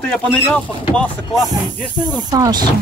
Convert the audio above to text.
Я понырял, покупался, классно. И здесь, наверное, Саша.